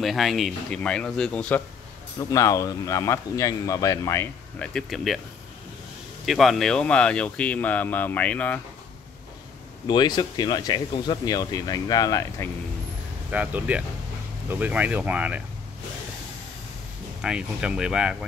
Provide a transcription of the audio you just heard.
12.000 thì máy nó dư công suất, lúc nào làm mát cũng nhanh mà bền máy, lại tiết kiệm điện. Chứ còn nếu mà nhiều khi mà máy nó đuối sức thì nó lại chạy hết công suất nhiều thì thành ra lại thành ra tốn điện đối với cái máy điều hòa này. 2013.